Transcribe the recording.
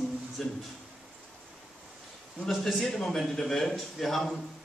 Sind. Nun, was passiert im Moment in der Welt? Wir haben